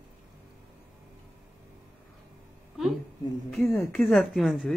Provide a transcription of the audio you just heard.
के जातकी मान्छे हो?